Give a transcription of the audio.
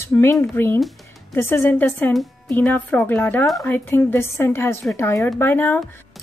Mint green. This is in the scent Pina Froglada. I think this scent has retired by now.